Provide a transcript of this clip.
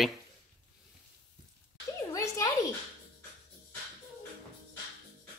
Dude, where's Daddy?